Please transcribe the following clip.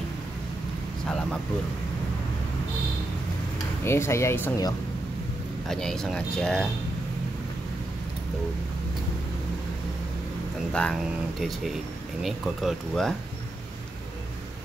Salam mabur. Ini saya iseng ya, hanya iseng aja tuh tentang DJI ini Goggle 2.